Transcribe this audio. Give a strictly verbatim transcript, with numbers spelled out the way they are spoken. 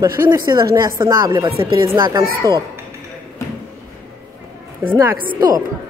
Машины все должны останавливаться перед знаком «Стоп». Знак «Стоп».